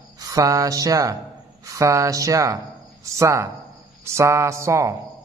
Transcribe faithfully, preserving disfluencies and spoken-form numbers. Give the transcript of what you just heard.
Fa sya, fa sya, sa, sa so.